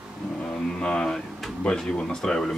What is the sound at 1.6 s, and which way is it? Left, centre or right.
Speech, centre.